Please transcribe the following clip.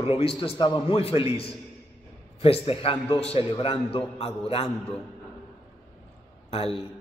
Por lo visto estaba muy feliz, festejando, celebrando, adorando al